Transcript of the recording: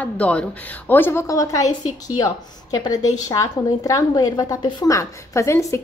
Adoro. Hoje eu vou colocar esse aqui, ó, que é pra deixar quando eu entrar no banheiro vai estar perfumado. Fazendo esse